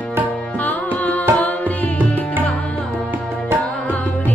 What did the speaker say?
और एक बार।